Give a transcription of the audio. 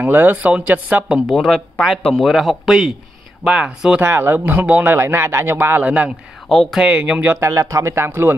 ងលើ070 980 662។ បាទសួរថាឥឡូវបងនៅកន្លែងណាអាចដាក់ខ្ញុំបានឥឡូវហ្នឹង? OK ខ្ញុំយកតែ laptop នេះតាមខ្លួន។